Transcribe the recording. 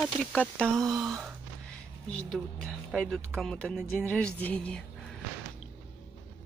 Три кота ждут. Пойдут кому-то на день рождения.